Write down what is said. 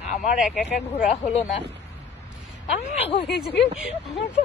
আমার একা একা ঘোরা হলো না। হয়ে যাবে আমার।